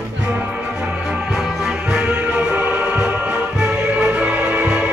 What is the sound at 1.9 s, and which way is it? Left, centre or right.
Music, centre.